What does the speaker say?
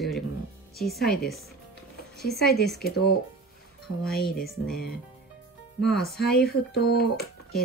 よりも小さいです。小さいですけど、可愛いですね。まあ、財布と携